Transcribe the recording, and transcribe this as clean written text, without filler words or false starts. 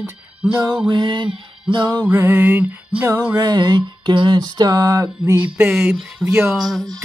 No wind, no rain, no rain can stop me, babe. If you're